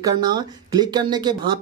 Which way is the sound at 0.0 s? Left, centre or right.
Centre.